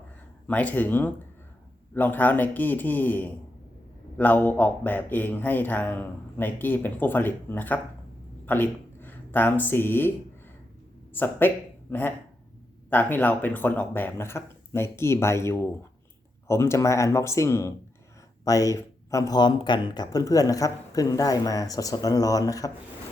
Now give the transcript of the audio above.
หมายถึง รองเท้า Nike ที่ เราออกแบบเองให้ทาง Nike เป็นผู้ผลิตนะครับ ผลิตตามสีสเปคนะฮะ ตามที่เราเป็นคนออกแบบนะครับ Nike by You ผมจะมา unboxing ไปพร้อมๆกันกับเพื่อนๆนะครับ เพิ่งได้มาสดๆร้อนๆนะครับ